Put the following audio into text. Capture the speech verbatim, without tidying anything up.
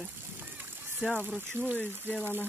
Вся вручную сделана.